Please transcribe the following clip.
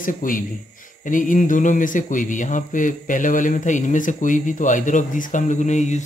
से कोई भी, यानी इन दोनों में से कोई भी। यहाँ पे पहले वाले में था इनमें से कोई भी, तो either of this का हम लोगों ने यूज़।